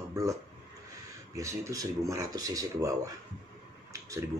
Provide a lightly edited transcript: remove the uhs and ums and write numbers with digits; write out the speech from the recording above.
Belet. Biasanya itu 1500 cc ke bawah. 1500.